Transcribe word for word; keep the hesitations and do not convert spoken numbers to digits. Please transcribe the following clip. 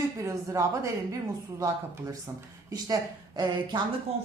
Büyük bir ızdıraba, derin bir mutsuzluğa kapılırsın. İşte e, kendi konfor